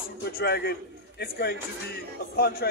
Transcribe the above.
Super Dragon. It's going to be a contract.